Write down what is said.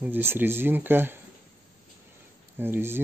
Здесь резинка.